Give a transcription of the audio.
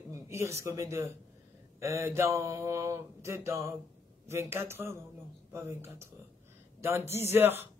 Il reste combien d'heures? Peut-être dans 24 heures, non, non, pas 24 heures. Dans 10 heures.